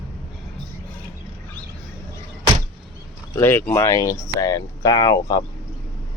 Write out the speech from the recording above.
เลขไมล์190,000ครับ